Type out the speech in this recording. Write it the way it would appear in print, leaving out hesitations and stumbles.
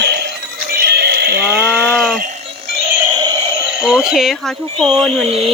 ว้าว โอเคค่ะทุกคนวันนี้